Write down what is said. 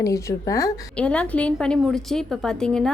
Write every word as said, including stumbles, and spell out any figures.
பண்ணிகிட்ருப்பேன். எல்லாம் க்ளீன் பண்ணி முடித்து இப்போ பார்த்தீங்கன்னா.